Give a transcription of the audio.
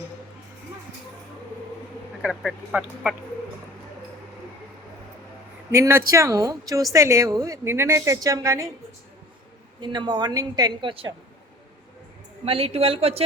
అక్కడ పెట్టు, పట్టు పట్టు. నిన్న వచ్చాము, చూస్తే లేవు. నిన్ననే తెచ్చాము కానీ నిన్న మార్నింగ్ 10కి వచ్చాము, మళ్ళీ 12కి వచ్చే.